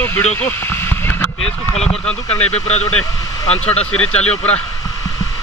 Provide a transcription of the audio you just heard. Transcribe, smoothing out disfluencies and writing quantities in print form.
ଭିଡ଼ିଓକୁ ପେଜ୍କୁ ଫଲୋ କରିଥାନ୍ତୁ, କାରଣ ଏବେ ପୁରା ଗୋଟେ 5-6ଟା ସିରିଜ୍ ଚାଲିବ ପୁରା।